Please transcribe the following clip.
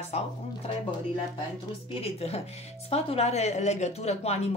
Sau întrebările pentru spirit. Sfatul are legătură cu animăluțele.